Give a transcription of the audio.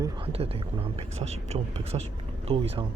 한테도 되겠구나. 한 140 정도, 140도 이상.